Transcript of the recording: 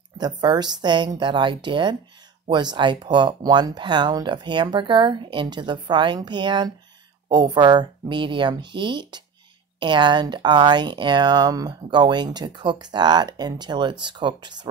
The first thing that I did was I put 1 pound of hamburger into the frying pan over medium heat, and I am going to cook that until it's cooked through.